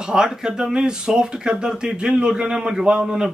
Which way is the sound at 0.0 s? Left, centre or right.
Centre.